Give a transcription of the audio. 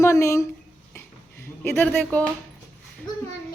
Morning. इधर देखो.